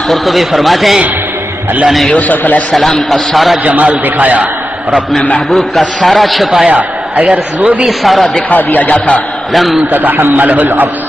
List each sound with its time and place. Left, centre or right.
0.1 s a man's voice: centre
2.0 s speech: left
2.7 s a man's voice: centre
3.6 s a man's voice: right
5.5 s a man's voice: centre
6.7 s a man's voice: right
7.8 s a man's voice: centre
8.5 s speech: left
9.5 s a man's voice: centre
9.8 s a man's voice: right